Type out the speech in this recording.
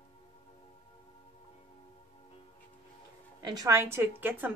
And trying to get some